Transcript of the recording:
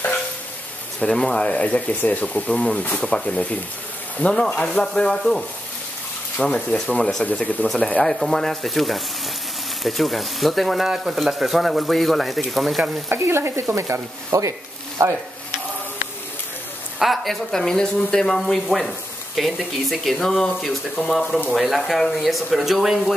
Esperemos a ella que se desocupe un momentico para que me filme. No, no, haz la prueba tú. No, mentira, es por molestar, yo sé que tú no sales. Ay, ¿cómo manejas pechugas? Pechugas. No tengo nada contra las personas, vuelvo y digo a la gente que come carne. Aquí la gente come carne. Ok, a ver. Ah, eso también es un tema muy bueno. Que hay gente que dice que no, que usted cómo va a promover la carne y eso, pero yo vengo